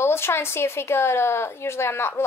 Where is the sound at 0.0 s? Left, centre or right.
Left.